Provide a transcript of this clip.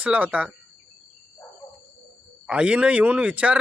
होता. आईनं येऊन विचार.